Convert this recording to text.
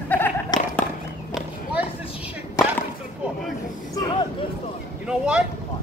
Why is this shit happening to the court? You know what?